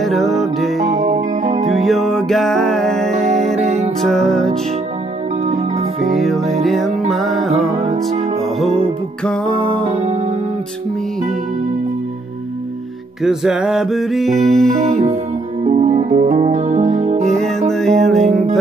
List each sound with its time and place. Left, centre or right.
0.0 s music: centre
1.0 s music: right
1.8 s music: centre
5.4 s music: right
6.1 s music: centre
7.7 s music: right
9.7 s music: right
13.2 s music: centre
14.8 s music: right
17.6 s music: centre